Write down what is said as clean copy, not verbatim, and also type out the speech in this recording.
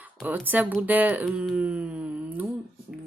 Це буде, ну,